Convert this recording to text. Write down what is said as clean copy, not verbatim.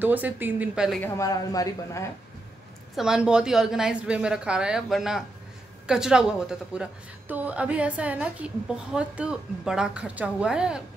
2 से 3 दिन पहले ये हमारा अलमारी बना है। सामान बहुत ही ऑर्गेनाइज्ड वे में रखा रहा है, वरना कचरा हुआ होता था पूरा। तो अभी ऐसा है ना कि बहुत बड़ा खर्चा हुआ है।